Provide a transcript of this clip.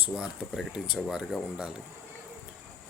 సువార్త ప్రకటించేవారుగా ఉండాలి.